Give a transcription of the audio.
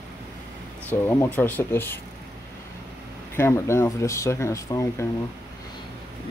So I'm gonna try to set this camera down for just a second, this phone camera.